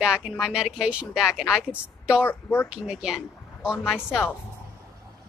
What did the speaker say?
back and my medication back, and I could start working again on myself.